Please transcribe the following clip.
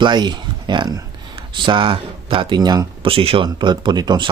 Yan, sa dati niyang position. Tulad po nitong sa